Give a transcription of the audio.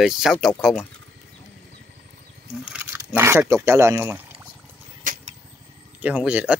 60 không à, 50-60 trở lên không à, chứ không có xịt ít.